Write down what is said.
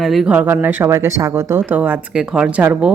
ঘর কন্যায় সবাইকে স্বাগত। তো আজকে ঘর ঝাড়বো।